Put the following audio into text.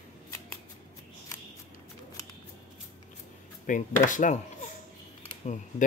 Paintbrush lang.